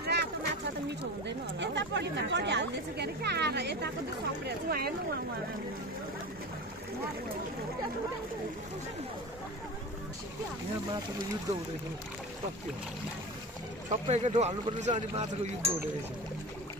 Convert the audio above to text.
रातो माछा त मिठो हुँदैन होला। यतापट्टि त बढी हाल्दैछ के अरे क्या आएर यताको त सप्रेछ। उहाँ हेर्नु, उहाँ। यहाँ माछाको युद्ध हुँदैछ, सक्यो। सबै एकै ठाउँ हाल्नुपर्ने छ अनि माछाको युद्ध हुँदो रहेछ।